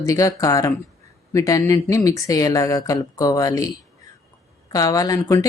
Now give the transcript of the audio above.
కొద్దిగా కారం, వీటన్నింటినీ మిక్స్ అయ్యేలాగా కలుపుకోవాలి. కావాలనుకుంటే.